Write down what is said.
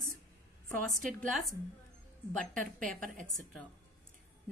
Frosted glass, butter paper, etc.